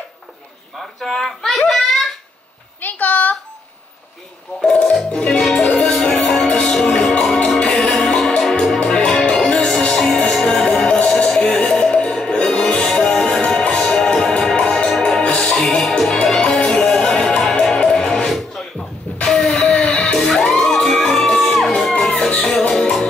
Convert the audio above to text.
まるちゃん。まるちゃん。りんこ。 Te ves perfecta solo con tu piel. No necesitas nada más, es que me gusta así, natural. Tu cuerpo es una perfección.